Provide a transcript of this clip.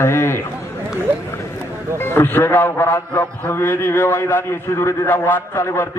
आहे. शेगावकरांचं भव्य दिव्य मैदान यशस्वीरीतीच्या वाटचालीवरती.